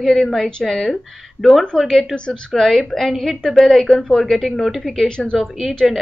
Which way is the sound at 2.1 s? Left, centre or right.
Left.